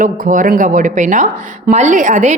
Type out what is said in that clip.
ఘోరంగా ఓడిపోయినా మళ్ళీ అదే.